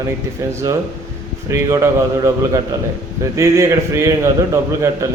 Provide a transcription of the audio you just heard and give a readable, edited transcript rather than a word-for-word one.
Tiffins free కూడా కాదు, డబ్బులు కట్టాలి. ప్రతిదీ ఇక్కడ ఫ్రీ ఏం కాదు, డబ్బులు కట్టాలి.